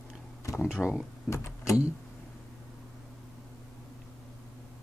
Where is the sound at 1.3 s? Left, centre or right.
Left.